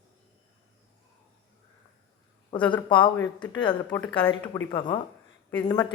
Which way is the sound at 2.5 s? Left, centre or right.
Centre.